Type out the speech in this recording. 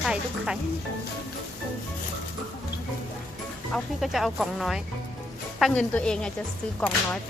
ไข่ลูกไข่ เอาพี่ก็จะเอากล่องน้อย ถ้าเงินตัวเองอาจจะซื้อกล่องน้อย